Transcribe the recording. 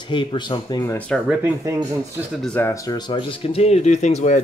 Tape or something, and I start ripping things and it's just a disaster. So I just continue to do things the way I